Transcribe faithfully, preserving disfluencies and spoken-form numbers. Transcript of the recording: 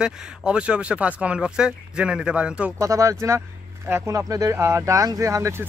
অবশ্যই অবশ্যই first comment বক্সে জেনে নিতে পারেন। তো কথা বাড়ছি না, এখন আপনাদের ডায়াং যে হান্ড্রেড।